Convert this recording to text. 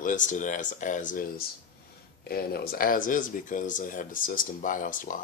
Listed as as is, and it was as is because it had the system BIOS locked.